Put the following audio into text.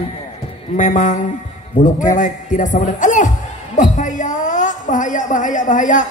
Memang bulu kelek tidak sama dengan alah, bahaya, bahaya, bahaya, bahaya.